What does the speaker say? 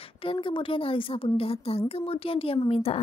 Dan kemudian Alisa pun datang, kemudian dia meminta